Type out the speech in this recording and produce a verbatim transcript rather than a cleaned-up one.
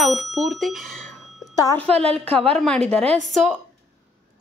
ಅವ್ರು ಪೂರ್ತಿ ಟಾರ್ಪಲಲ್ಲಿ ಕವರ್ ಮಾಡಿದ್ದಾರೆ. ಸೊ.